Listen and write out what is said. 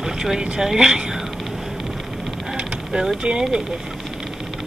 Which way is Tyler gonna go? Billie Jean it is.